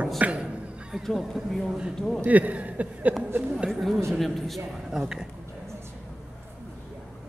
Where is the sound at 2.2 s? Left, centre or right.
Right.